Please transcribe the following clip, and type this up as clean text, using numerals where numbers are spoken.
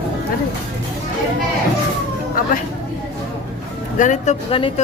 Ano? Aba, ganito, ganito.